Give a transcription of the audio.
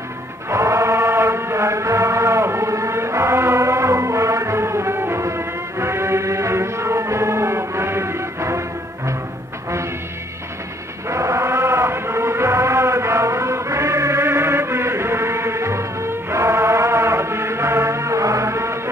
قد بناه الأولون في شموخ الكون. نحن لا نبغي به.